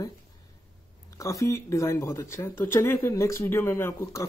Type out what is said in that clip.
काफ़ी डिज़ाइन बहुत अच्छा है। तो चलिए फिर नेक्स्ट वीडियो में मैं आपको काफ़ी।